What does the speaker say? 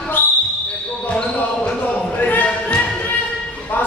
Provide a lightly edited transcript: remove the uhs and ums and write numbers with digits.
Terug, terug, terug.